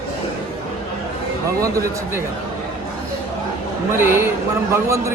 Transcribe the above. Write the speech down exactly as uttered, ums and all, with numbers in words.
భగవంతుడు ఇచ్చిందే కదా. మరి మనం భగవంతుని.